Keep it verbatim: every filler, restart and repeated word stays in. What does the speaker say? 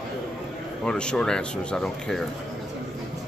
Well, the short answer is I don't care.